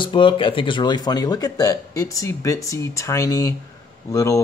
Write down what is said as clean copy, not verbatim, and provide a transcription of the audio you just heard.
This book I think is really funny. Look at that itsy bitsy tiny little